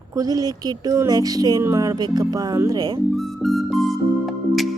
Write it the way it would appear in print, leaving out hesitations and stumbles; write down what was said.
ಕುದಿಲಿಕ್ಕಿಟ್ಟು next ಏನು ಮಾಡಬೇಕಪ್ಪ ಅಂದರೆ.